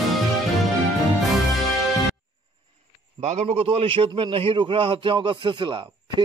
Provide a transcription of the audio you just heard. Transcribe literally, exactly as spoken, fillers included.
बांगरमऊ कोतवाली क्षेत्र में नहीं रुक रहा हत्याओं का सिलसिला। फिर।